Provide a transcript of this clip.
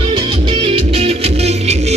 (no speech)